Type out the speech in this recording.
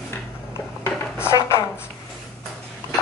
Seconds.